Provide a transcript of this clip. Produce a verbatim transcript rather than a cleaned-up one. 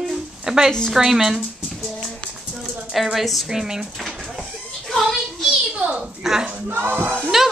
Everybody's screaming. Everybody's screaming. Call me evil. Ah. No.